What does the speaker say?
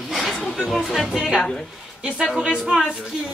Qu'est-ce qu'on peut constater là? Et ça correspond à ce qui